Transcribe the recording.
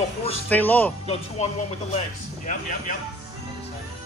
Stay low. Go 2-on-1 with the legs. Yep.